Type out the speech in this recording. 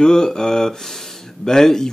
Que ben, ils